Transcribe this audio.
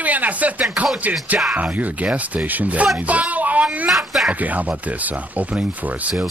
An assistant coach's job. Here's a gas station that needs Football or nothing. Okay, how about this? Opening for a sales.